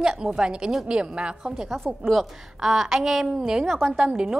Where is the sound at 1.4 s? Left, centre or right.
Centre.